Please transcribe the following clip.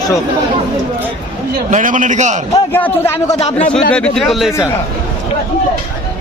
না, এটা মানে এটা কার? আমি কথা আপনার সুদ ভাই বিক্রি করলে।